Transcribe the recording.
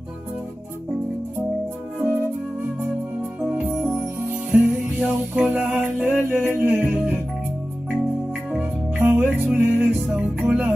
Hey, aukola lelele. Awetu Lesa ukola.